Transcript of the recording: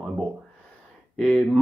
Bon.